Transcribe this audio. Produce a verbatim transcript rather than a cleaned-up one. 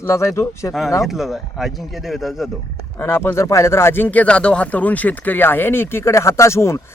आहे तू शेत नाव? हा, इथलाच आहे, अजिंक्य देवदास जाधव. आणि आपण जर पाहिलं तर अजिंक्य जाधव हा तरुण शेतकरी आहे आणि एकीकडे हताश होऊन.